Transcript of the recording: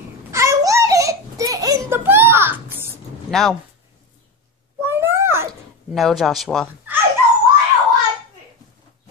I want it in the box. No. Why not? No, Joshua. I don't want to watch it.